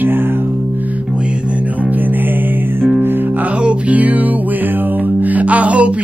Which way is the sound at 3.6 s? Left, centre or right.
Right.